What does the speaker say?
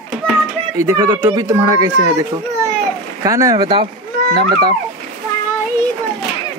ये देखो तो टोपी तुम्हारा कैसे है, देखो। क्या नाम है बताओ, नाम बताओ।